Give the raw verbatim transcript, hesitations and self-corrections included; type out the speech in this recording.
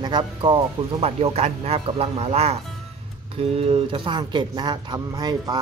นะครับก็คุณสมบัติเดียวกันนะครับกับรังหมาล่า คือจะสร้างเกล็ดนะฮะทำให้ปลา